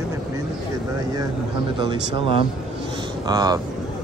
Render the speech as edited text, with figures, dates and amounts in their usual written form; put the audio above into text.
Jedne prilike da je Muhammed alejhi selam.